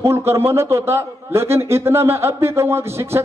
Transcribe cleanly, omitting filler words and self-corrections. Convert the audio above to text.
School क्रमोन्नत होता। लेकिन इतना मैं अब भी कहूंगा कि शिक्षक।